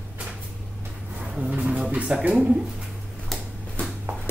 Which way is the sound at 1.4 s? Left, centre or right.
Right.